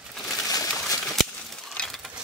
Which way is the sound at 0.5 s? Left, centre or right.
Left.